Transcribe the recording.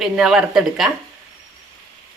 പിന്നെ വറുത്തെടുക്കാം.